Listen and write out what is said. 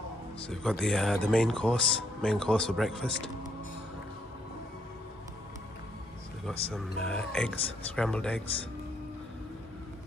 So we've got the main course for breakfast. So we've got some eggs, scrambled eggs.